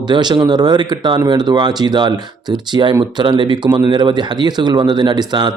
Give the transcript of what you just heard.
ഉദ്ദേശങ്ങൾ നിറവേറിക്കിട്ടാൻ വേണ്ടി ദുആ ചെയ്താൽ തീർച്ചയായും ഉത്തരം ലഭിക്കുമെന്ന് നിരവധി ഹദീസുകൾ വന്നതിന്റെ അടിസ്ഥാനത്തിൽ.